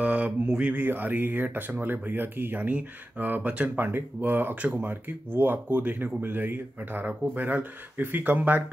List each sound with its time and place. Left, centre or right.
0.0 s mantra: right
0.7 s speech: right